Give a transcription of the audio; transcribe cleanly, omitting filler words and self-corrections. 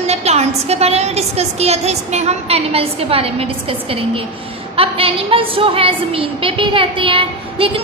हमने प्लांट्स के बारे में डिस्कस किया था, इसमें हम एनिमल्स के बारे में डिस्कस करेंगे। अब एनिमल्स जो है ज़मीन पे भी रहते हैं, लेकिन।